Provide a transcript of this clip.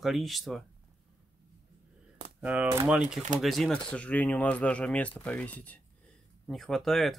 Количества. В маленьких магазинах, к сожалению, у нас даже места повесить не хватает.